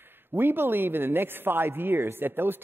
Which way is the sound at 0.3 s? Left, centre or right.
Right.